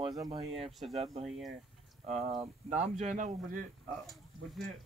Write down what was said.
मुअज़्ज़म भाई हैं, सज्जाद भाई हैं। नाम जो है ना वो मुझे।